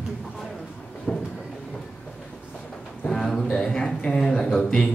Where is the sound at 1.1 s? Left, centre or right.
Centre.